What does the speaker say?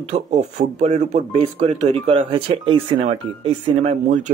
ও ফুটবলের উপর বেস করে তৈরি করা হয়েছে এই সিনেমাটি। এই সিনেমায় মূল